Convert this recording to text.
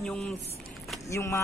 Yung mga